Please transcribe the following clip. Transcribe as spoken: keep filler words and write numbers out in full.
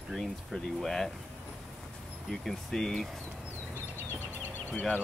Green's pretty wet. You can see we got a